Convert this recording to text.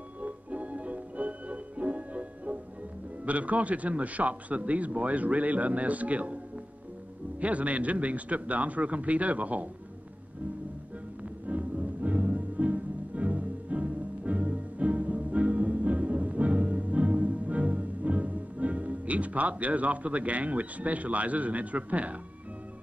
But of course it's in the shops that these boys really learn their skill. Here's an engine being stripped down for a complete overhaul. Each part goes off to the gang which specializes in its repair.